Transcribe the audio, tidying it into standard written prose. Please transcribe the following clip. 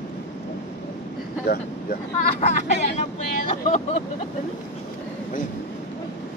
Ya, ya. Ya no puedo. Oye.